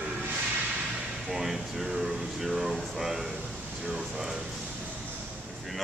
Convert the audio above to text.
Is 0.00505. If you're not